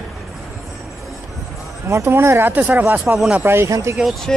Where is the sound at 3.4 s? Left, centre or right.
Right.